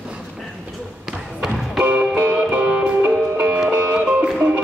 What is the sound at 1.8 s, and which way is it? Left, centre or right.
Music, right.